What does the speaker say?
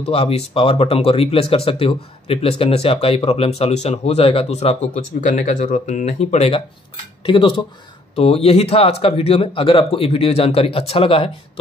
तो आप इस पावर बटन को रिप्लेस कर सकते हो। रिप्लेस करने से आपका ये प्रॉब्लम सॉल्यूशन हो जाएगा, दूसरा आपको कुछ भी करने का जरूरत नहीं पड़ेगा। ठीक है दोस्तों, तो यही था आज का वीडियो में। अगर आपको ये वीडियो जानकारी अच्छा लगा है तो